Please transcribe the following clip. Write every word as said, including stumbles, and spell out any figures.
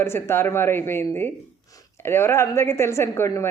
పరిస్థితి తారుమారు అయిపోయింది. అది ఎవరో అందరికీ తెలుసు అనుకోండి. మరి.